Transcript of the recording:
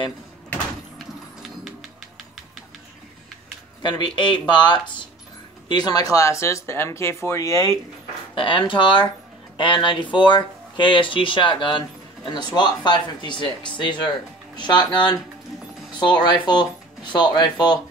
Gonna be 8 bots. These are my classes: the MK48, the MTAR, AN94, KSG shotgun, and the SWAT 556. These are shotgun, assault rifle, assault rifle,